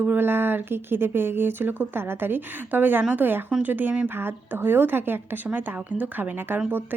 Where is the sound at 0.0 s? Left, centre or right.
Right.